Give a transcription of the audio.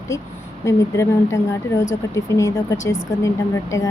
మేము ఇద్దరమే ఉంటాం కాబట్టి రోజు ఒక టిఫిన్ ఏదో ఒకటి చేసుకొని తింటాం, రొట్టె.